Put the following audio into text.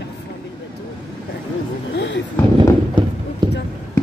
Flamber le bateau. Oh putain.